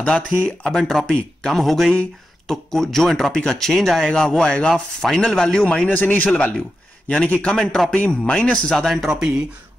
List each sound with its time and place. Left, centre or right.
0.0 s speech: left
0.7 s speech: centre
1.9 s speech: centre
5.9 s speech: left
7.5 s speech: centre
7.9 s speech: centre
8.8 s speech: centre